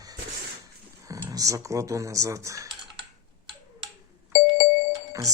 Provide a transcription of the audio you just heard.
Закладу назад.